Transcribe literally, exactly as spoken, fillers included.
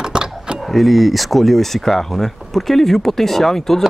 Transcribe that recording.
ele escolheu esse carro, né? Porque ele viu potencial em todos.